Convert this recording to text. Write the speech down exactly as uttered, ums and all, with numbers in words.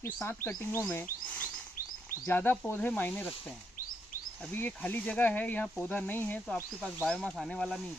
की सात कटिंगों में ज़्यादा पौधे मायने रखते हैं। अभी ये खाली जगह है, यहाँ पौधा नहीं है तो आपके पास बायोमास आने वाला नहीं।